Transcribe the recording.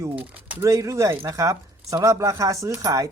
อยู่เรื่อยๆนะครับสำหรับราคาซื้อขาย